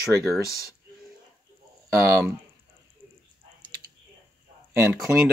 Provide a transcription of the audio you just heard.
triggers and cleaned